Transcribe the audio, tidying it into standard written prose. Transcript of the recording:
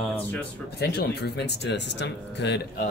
Potential improvements to the system could